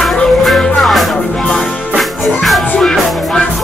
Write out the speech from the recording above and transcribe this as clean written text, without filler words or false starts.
Out of sight. It helps you.